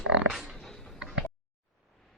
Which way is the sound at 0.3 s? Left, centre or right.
Centre.